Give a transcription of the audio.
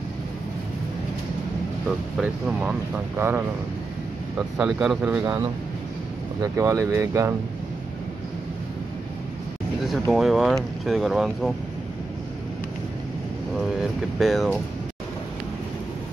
Los precios, no mames, están caros, la verdad. Sale caro ser vegano. O sea que vale vegan. Este es el que voy a llevar, hecho de garbanzo. A ver qué pedo.